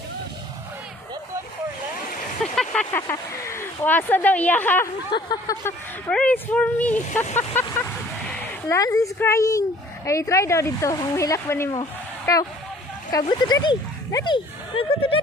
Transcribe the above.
That one for Lance. Wasa daw iya ha. Where is for me? Lance is crying. Ay, try daw dito. Kung hilak ba nimo. Kau. Kau go to daddy. Daddy. Go to daddy.